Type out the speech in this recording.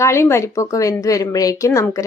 തക്കാളിയും പരിപ്പൊക്കെ വെന്ത് വരുമ്പോഴേക്കും നമുക്ക്